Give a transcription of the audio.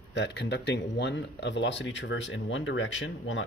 That conducting a velocity traverse in one direction will not